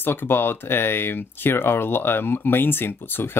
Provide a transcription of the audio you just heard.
Talk about here our mains input. So we have